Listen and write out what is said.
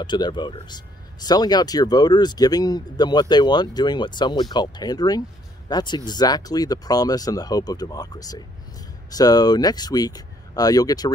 To their voters. Selling out to your voters, giving them what they want, doing what some would call pandering, that's exactly the promise and the hope of democracy. So next week, you'll get to